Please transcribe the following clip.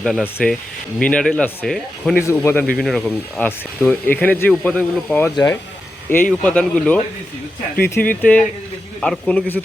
আছে, মিনারেল আছে, খনিজ উপাদান বিভিন্ন রকম আছে। তো এখানে যে উপাদানগুলো পাওয়া যায়, এই উপাদানগুলো পৃথিবীতে আর কোনো কিছু।